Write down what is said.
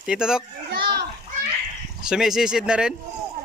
Tito Dok, sumisisid na rin?